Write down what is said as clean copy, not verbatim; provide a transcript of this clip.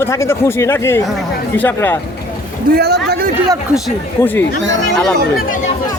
থাকে তো খুশি নাকি কৃষকরা? 2000 টাকা কৃষক খুশি। খুশি, আলহামদুলিল্লাহ।